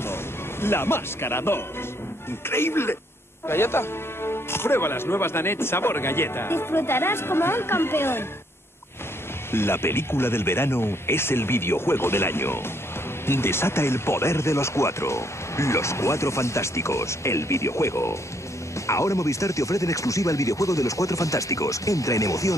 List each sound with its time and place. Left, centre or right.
0.0 s speech: left
9.5 s speech: left